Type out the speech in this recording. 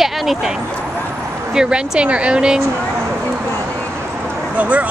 Yeah, anything. If you're renting or owning. Well, we're